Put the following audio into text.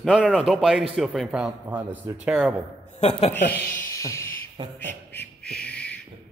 No, no, no. Don't buy any steel frame Hondas. They're terrible.